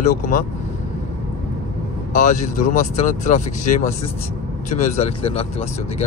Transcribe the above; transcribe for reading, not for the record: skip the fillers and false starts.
Okuma, acil durum asistanı, traffic jam assist, tüm özelliklerini aktivasyonda.